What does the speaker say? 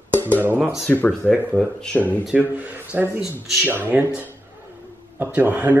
metal, not super thick, but shouldn't need to. So I have these giant, up to 100.